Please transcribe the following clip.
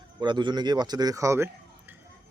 ওরা দুজনে গিয়ে বাচ্চাদেরকে খাওয়াবে।